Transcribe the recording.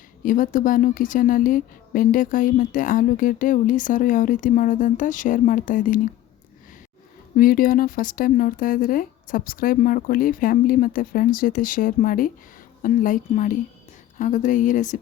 ಇವತ್ತು ಬಾನು ಕಿಚನಲ್ಲಿ ಬೆಂಡೆಕಾಯಿ ಮತ್ತು ಆಲೂಗೆಡ್ಡೆ ಹುಳಿ ಸಾರು ಯಾವ ರೀತಿ ಮಾಡೋದಂತ ಶೇರ್ ಮಾಡ್ತಾಯಿದ್ದೀನಿ. ವಿಡಿಯೋನ ಫಸ್ಟ್ ಟೈಮ್ ನೋಡ್ತಾ ಇದ್ದರೆ ಸಬ್ಸ್ಕ್ರೈಬ್ ಮಾಡ್ಕೊಳ್ಳಿ, ಫ್ಯಾಮ್ಲಿ ಮತ್ತು ಫ್ರೆಂಡ್ಸ್ ಜೊತೆ ಶೇರ್ ಮಾಡಿ, ಒಂದು ಲೈಕ್ ಮಾಡಿ. ಹಾಗಾದರೆ ಈ ರೆಸಿಪಿ.